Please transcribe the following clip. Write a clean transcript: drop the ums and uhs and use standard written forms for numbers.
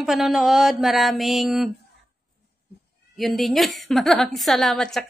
Panonood, maraming yun din yun. Maraming salamat sa